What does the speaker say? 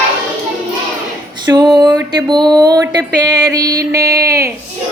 Suit boot પહેરીને.